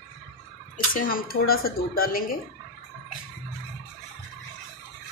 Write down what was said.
इसमें हम थोड़ा सा दूध डालेंगे।